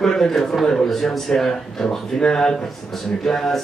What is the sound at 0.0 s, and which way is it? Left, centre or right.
A man's voice, centre.